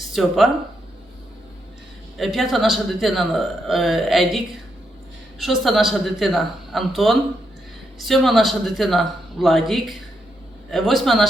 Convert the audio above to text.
Стьопа, п'ята наша дитина Едік, шоста наша дитина Антон, сьома наша дитина Владік, восьма наша.